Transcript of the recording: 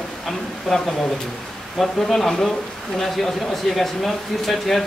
प्राप्त भएको थियो र टोटल हाम्रो 79-80 र 80-81मा 63,000।